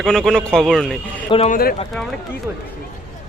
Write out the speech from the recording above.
এখনো কোনো খবর নেই। এখন আমরা কি করছি?